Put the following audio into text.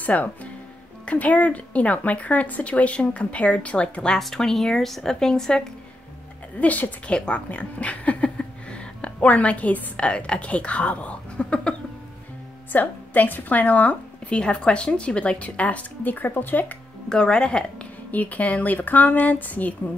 So, compared, you know, my current situation compared to like the last 20 years of being sick, this shit's a cakewalk, man. Or in my case, a cake hobble. So, thanks for playing along. If you have questions you would like to ask the Cripple Chick, go right ahead. You can leave a comment, you can